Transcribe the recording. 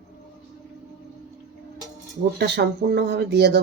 গুড়টা সম্পূর্ণভাবে দিয়ে দেবো।